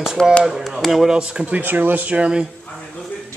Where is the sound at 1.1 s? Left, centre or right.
Centre.